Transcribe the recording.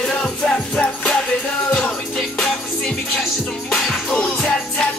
It up, clap, clap, clap it up. Call me Dick Rapper, see me cashing them racks. Tap, tap.